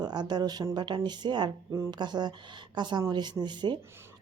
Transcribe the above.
আদা রসুন বাটা নিছি আর কাঁচামরিচ নিছি।